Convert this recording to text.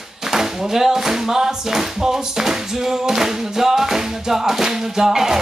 What else am I supposed to do in the dark, in the dark, in the dark?